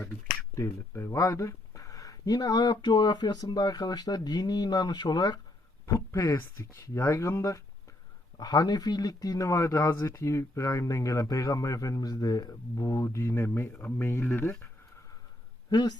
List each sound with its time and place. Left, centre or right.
0.5 s speech: left
5.8 s speech: left
8.4 s speech: left
15.7 s speech: left